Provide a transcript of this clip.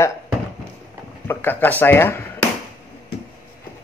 Perkakas saya.